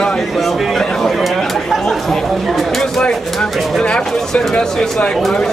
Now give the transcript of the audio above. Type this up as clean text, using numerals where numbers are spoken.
He was like, and after he sent message, he was like,